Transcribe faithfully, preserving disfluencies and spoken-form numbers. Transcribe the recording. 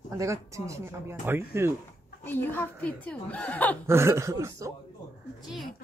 아, 내가 등신이. 아, 미안해. Are you? You have pee too. 있어? 있지.